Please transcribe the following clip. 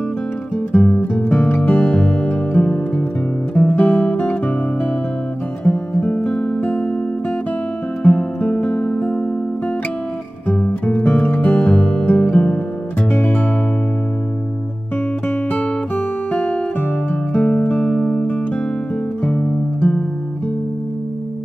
(no speech)